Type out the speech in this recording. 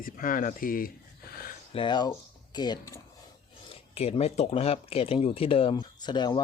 15 นาที แล้วเกจไม่ตกนะครับ เกจยังอยู่ที่เดิม แสดงว่า